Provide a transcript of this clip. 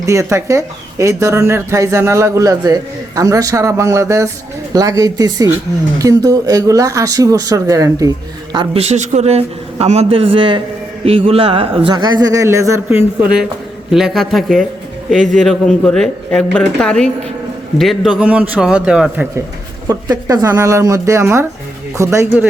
দিয়ে থাকে। এই ধরনের থাই জানালাগুলা যে আমরা সারা বাংলাদেশ লাগাইতেছি, কিন্তু এগুলা 80 বছর গ্যারান্টি। আর বিশেষ করে আমাদের যে এইগুলা জায়গায় জায়গায় লেজার প্রিন্ট করে লেখা থাকে, এই যে এরকম করে একবারে তারিখ, ডেট, ডকুমেন্ট সহ দেওয়া থাকে। প্রত্যেকটা জানালার মধ্যে আমার খোদাই করে।